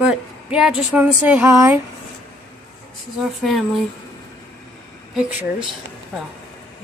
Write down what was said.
But yeah, I just want to say hi. This is our family pictures. Well,